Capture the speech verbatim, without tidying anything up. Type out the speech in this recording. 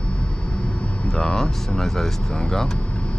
Da, semnalizare stânga.